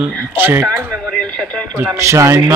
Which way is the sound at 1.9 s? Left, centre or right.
Right.